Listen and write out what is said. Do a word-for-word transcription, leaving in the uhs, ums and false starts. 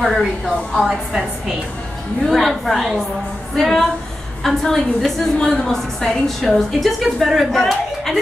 Puerto Rico, all expense paid. Beautiful. Grand prize. Sarah, I'm telling you, this is one of the most exciting shows. It just gets better and better. And